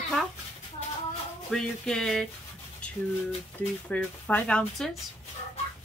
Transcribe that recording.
Pack where you get 2, 3, 4, 5 ounces.